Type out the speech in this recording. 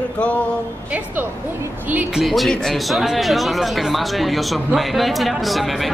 Con esto, un lichi. Lichi, eso, lichi son los que más curiosos se me ven.